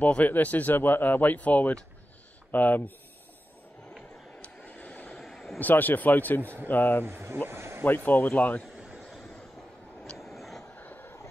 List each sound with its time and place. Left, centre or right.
0.0 s speech: centre
4.4 s vehicle: centre
5.2 s a sound: centre
5.6 s speech: left
7.1 s speech: right
7.4 s a sound: right
7.8 s speech: left
8.6 s a sound: centre
10.1 s vehicle: centre
10.8 s vehicle: left